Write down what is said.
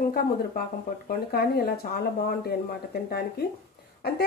ఇంకా ముదురు పాకం పట్టుకోండి. కానీ ఇలా చాలా బాగుంటాయి అన్నమాట తినడానికి. అంతే.